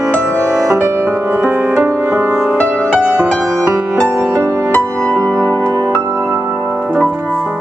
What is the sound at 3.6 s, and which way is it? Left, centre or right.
Music, right.